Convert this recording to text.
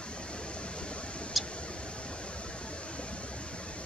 (no speech)